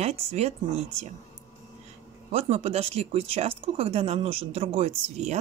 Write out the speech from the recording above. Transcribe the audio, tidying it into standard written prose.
Цвет нити. Вот мы подошли к участку, когда нам нужен другой цвет.